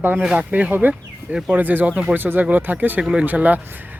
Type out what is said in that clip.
বাগানে রাখলেই হবে। এরপরে যে যত্ন পরিচর্যাগুলো থাকে সেগুলো ইনশাল্লাহ।